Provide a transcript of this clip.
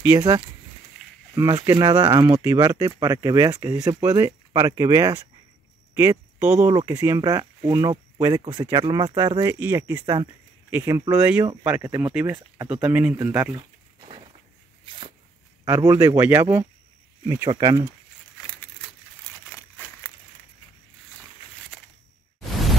Empieza más que nada a motivarte para que veas que sí se puede, para que veas que todo lo que siembra uno puede cosecharlo más tarde, y aquí están ejemplo de ello para que te motives a tú también intentarlo. Árbol de guayabo michoacano.